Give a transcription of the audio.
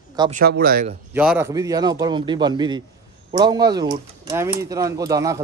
कब शब उड़ाएगा? जार रख भी दिया ना ऊपर, ममटी बन भी दी, उड़ाऊंगा ज़रूर। मैं भी नहीं इतना इनको दाना।